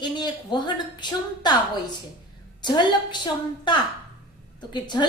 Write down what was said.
એની એક વહન ક્ષમતા હોય છે, જલ ક્ષમતા. તો કે જલ